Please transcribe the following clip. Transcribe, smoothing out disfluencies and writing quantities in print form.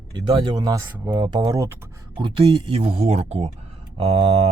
І далі у нас поворот крутий і в горку.